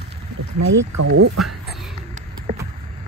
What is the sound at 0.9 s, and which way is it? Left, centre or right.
Speech, right.